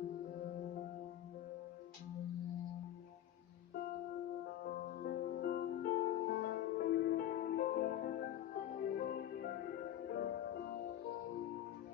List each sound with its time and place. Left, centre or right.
4.9 s music: left